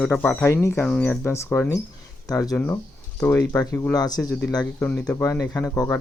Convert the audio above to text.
ওটা পাঠাইনি, কারণ উনি অ্যাডভান্স করেনি তার জন্য। তো এই পাখিগুলো আছে, যদি লাগে কেউ নিতে পারেন। এখানে।